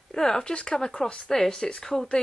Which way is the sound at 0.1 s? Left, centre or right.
Centre.